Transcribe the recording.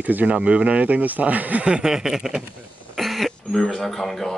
Because you're not moving anything this time? The movers have come and gone.